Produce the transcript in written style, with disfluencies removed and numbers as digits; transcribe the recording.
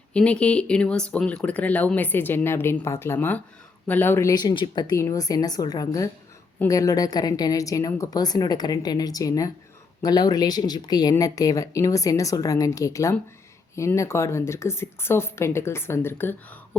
இன்றைக்கி யூனிவர்ஸ் உங்களுக்கு கொடுக்குற லவ் மெசேஜ் என்ன அப்படின்னு பார்க்கலாமா? உங்கள் லவ் ரிலேஷன்ஷிப் பற்றி யூனிவர்ஸ் என்ன சொல்கிறாங்க? உங்களோட கரண்ட் எனர்ஜி என்ன? உங்கள் பர்சனோட கரண்ட் எனர்ஜி என்ன? உங்கள் லவ் ரிலேஷன்ஷிப்க்கு என்ன தேவை? யூனிவர்ஸ் என்ன சொல்கிறாங்கன்னு கேட்கலாம். என்ன கார்டு வந்திருக்கு? Six of pentacles வந்திருக்கு.